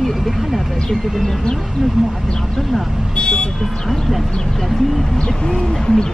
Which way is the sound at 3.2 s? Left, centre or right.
Left.